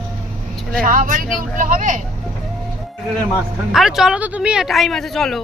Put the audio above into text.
চলে যাচ্ছি। বাড়িতে উঠলে হবে। আরে চলো তো তুমি, টাইম আছে, চলো।